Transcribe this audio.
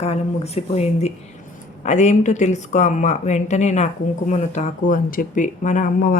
కాలం ముగిసిపోయింది. అదేమిటో తెలుసుకో అమ్మ, వెంటనే నా కుంకుమను తాకు అని చెప్పి మన అమ్మవారు.